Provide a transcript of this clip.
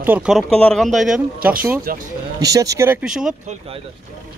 Мотор, коробкалары кандай дедим? Жакшыбы? Жакшы. Иштетиш керекпи ишилип? Только айдаш.